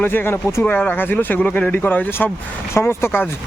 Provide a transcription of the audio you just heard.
এখানে প্রচুর ওয়্যার রাখা ছিল, সেগুলোকে রেডি করা হয়েছে। সমস্ত কাজ।